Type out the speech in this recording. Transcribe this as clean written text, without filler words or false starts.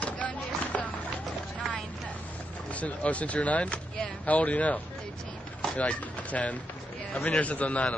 Going here since I'm 9. Since you're 9? Yeah. How old are you now? 13. You're like 10. Yeah. I've been here since I'm 9.